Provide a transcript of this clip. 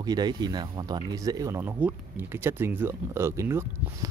Khi đấy thì là hoàn toàn cái rễ của nó hút những cái chất dinh dưỡng ở cái nước.